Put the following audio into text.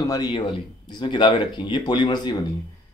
अलमारी ये वाली जिसमें किताबें रखी हैं, ये पॉलीमर से ही बनी है।